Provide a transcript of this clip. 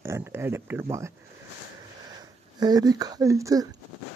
And adapted by Eric Heisserer.